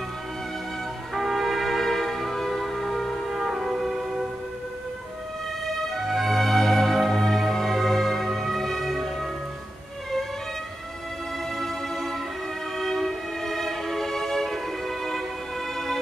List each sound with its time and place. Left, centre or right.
1.1 s music: centre
3.3 s music: centre
5.9 s music: centre
11.5 s music: centre
12.7 s violin: centre
15.7 s music: centre